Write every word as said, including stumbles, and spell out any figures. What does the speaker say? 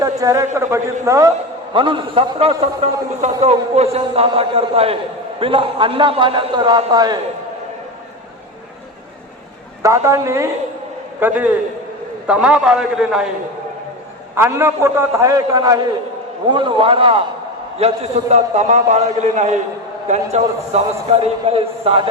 चेहऱ्याकडे बघितलं म्हणून सतरा सतरा दिवसाचं उपोषण दादा करताय, बिना अन्ना पाण्याचं राहत आहे. दादांनी कधी तमा बाळगली नाही. अन्न पोटात आहे का नाही, ऊन वारा याची सुद्धा तमा बाळगली नाही. त्यांच्यावर संस्कार ही काही साध्या.